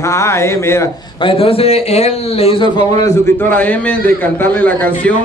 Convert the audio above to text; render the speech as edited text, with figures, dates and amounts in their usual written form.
Ah, M era. Entonces él le hizo el favor al suscriptor a M de cantarle la canción.